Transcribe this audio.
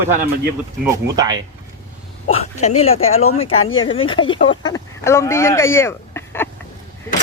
ถ้านั้นมันเย็บหนวกหูตาย ฉันนี่แล้วแต่อารมณ์ในการเย็บฉันไม่เคยเย็บอารมณ์ดีฉันก็เย็บ